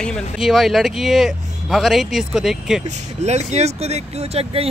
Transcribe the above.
ही मिलते। ये भाई लड़की ये भग रही थी इसको देख के, लड़की इसको देख के उचक गई।